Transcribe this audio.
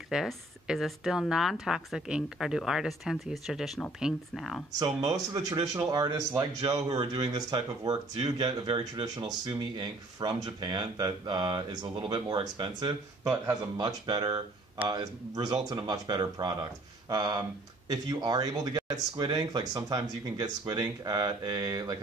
this? Is it still non-toxic ink, or do artists tend to use traditional paints now? So most of the traditional artists like Joe who are doing this type of work do get a very traditional sumi ink from Japan that is a little bit more expensive, but has a much better, results in a much better product. If you are able to get squid ink, like sometimes you can get squid ink at a